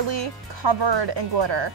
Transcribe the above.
Covered in glitter.